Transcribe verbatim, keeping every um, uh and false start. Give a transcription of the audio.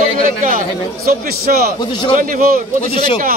চব্বিশশো twenty four পঁচিশশো।